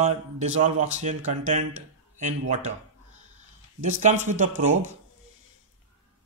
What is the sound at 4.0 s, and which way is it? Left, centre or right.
Speech, centre.